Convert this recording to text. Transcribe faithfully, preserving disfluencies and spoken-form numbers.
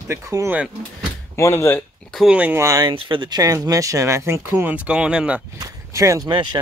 The coolant, one of the cooling lines for the transmission. I think coolant's going in the transmission.